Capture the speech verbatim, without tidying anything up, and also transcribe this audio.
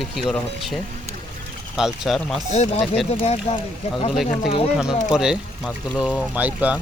বিক্রি করা হচ্ছে কালচার মাছ। দেখেন, মাছগুলো এখান থেকে উঠানোর পরে মাছগুলো মাইপা।